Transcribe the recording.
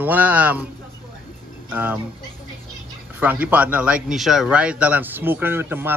Wanna Frankie partner like Nisha, rice, dal and smoking with tomato.